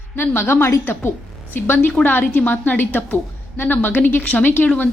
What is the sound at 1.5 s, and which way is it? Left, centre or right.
A woman's voice, left.